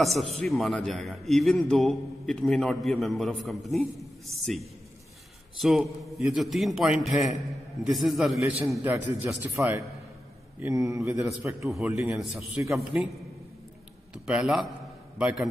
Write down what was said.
Subsidiary माना जाएगा, even though it may not be a member of company C. So ये जो तीन point है, this is the relation that is justified in with respect to holding and subsidiary company. तो पहला, bye.